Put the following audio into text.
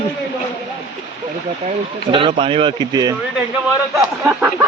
मित्रांनो, पाणी बघा किती आहे.